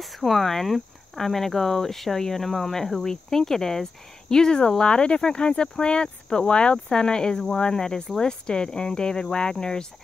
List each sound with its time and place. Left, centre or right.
0.0 s speech: centre